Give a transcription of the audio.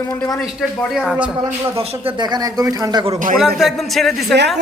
মন্ডি মানে state body আর উলান পালানগুলো দর্শকদের দেখান, একদমই ঠান্ডা করো ভাই। উলান তো একদম ছেড়ে দিছে না?